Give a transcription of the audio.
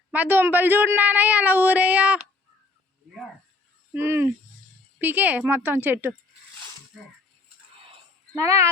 మా దుంపలు చూడు నాన్న ఎలా ఊరయ్యా. పీకే మొత్తం చెట్టు నాన్న.